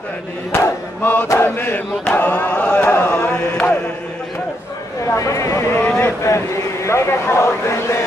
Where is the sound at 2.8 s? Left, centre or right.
Left.